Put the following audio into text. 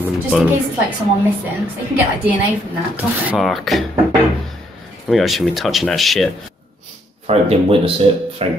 Just in case it's like someone missing, so you can get like DNA from that, can't they? Fuck. I think I shouldn't be touching that shit. Frank didn't witness it, thank